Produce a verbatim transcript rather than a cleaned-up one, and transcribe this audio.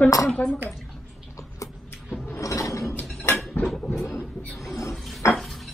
Koy mo koy.